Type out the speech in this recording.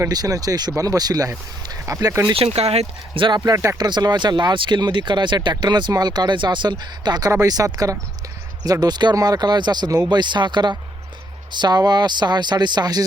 कंडिशनच्या हिशोबानं बसविलं आहे. आपल्या कंडिशन काय आहेत? जर आपल्या ट्रॅक्टर चालवायचा, लार्ज स्केलमध्ये करायचा, ट्रॅक्टरनंच माल काढायचा असेल तर 11 बाय 7 करा. जर डोसक्यावर माल काढायचा असेल, 9 बाय 6 करा. 6.25, 650.